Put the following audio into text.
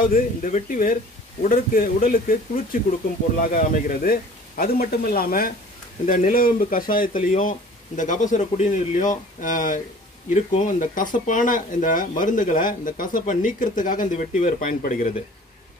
அதாவது இந்த வெட்டிவேர் உடலுக்கு குளிர்ச்சி கொடுக்கும் பொருளாக அமைகிறது. அது மட்டும் இல்லாமல் இந்த நிலவேம்பு கஷாயத்திலையும் இந்த கபசுர குடிநீர்லையும் இருக்கும் இந்த கசப்பான இந்த மருந்துகளை, இந்த கசப்பை நீக்கிறதுக்காக இந்த வெட்டிவேர் பயன்படுகிறது.